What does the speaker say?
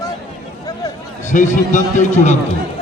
সেই সিদ্ধান্তই চূড়ান্ত।